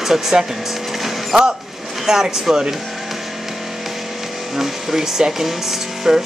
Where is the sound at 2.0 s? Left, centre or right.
Centre.